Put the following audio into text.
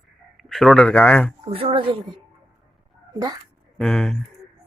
உசுரோட இருக்கா? உசுரோட தான் இருக்கு. இந்த. ம்.